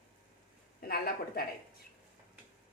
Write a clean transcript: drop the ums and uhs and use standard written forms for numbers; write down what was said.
நல்லா போட்டு தடவி வச்சிரும்.